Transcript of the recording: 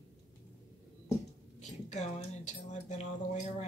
Keep going until I've been all the way around.